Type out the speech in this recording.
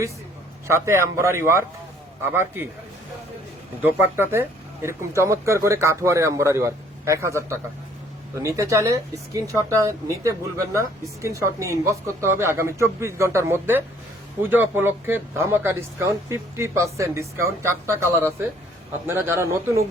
সাথে embroidery work, আবার কি দোপাট্টাতে এরকম চমৎকার করে কাঠোয়ারের এমব্রয়ডারি ওয়ার্ক, 1000 টাকা। তো নিতে চাইলে স্ক্রিনশটটা নিতে ভুলবেন না, স্ক্রিনশট নিয়ে ইনবক্স করতে হবে। আগামী 24 ঘন্টার মধ্যে পূজা উপলক্ষে ধামাকা ডিসকাউন্ট, 50% ডিসকাউন্ট। চারটা কালার আছে। আপনারা যারা নতুন।